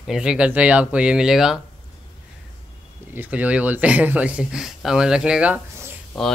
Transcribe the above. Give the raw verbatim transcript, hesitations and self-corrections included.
Entry करते ही आपको ये मिलेगा, इसको जो भी बोलते हैं बच्चे सामान रखने का। और।